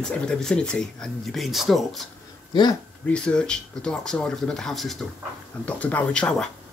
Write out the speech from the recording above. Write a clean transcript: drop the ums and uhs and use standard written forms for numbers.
Everyday vicinity and you're being stalked, yeah, research the dark side of the mental health system and Dr. Barrie Trower.